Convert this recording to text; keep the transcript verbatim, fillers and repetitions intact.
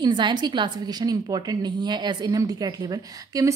Enzymes की classification important नहीं है as N M D CAT level. Chemistry.